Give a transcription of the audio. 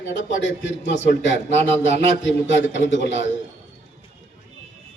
எடப்பாடி தீர்க்கமா சொல்லிட்டார், நான் அந்த அண்ணா திமுக அது கலந்து கொள்ளாது.